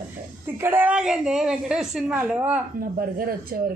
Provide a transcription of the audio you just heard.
ఇక్కడ ఎలాగైంది వెంకటేష్ సినిమాలో? నా బర్గర్ వచ్చే వరకు.